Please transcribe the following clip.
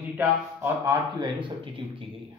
Theta और are की value substitute की गई है।